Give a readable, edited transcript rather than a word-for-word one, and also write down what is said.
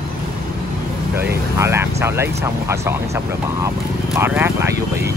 Rồi họ làm sao lấy xong, họ soạn xong rồi họ bỏ rác lại vô bị.